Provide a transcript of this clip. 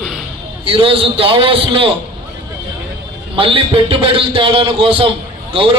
ఈరోజు దావోస్లో మళ్ళీ పెట్టుబడులు తేడానికి కోసం గౌరవ.